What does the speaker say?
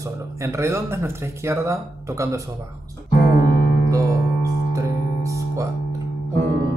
Solo. En redonda es nuestra izquierda tocando esos bajos. 1, 2, 3, 4. 1.